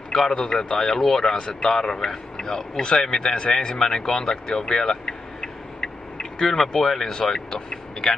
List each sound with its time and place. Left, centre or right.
0.1 s a man's voice: centre
0.4 s a man's voice: left
0.7 s a man's voice: centre; by 3.5 s left
3.5 s speech: centre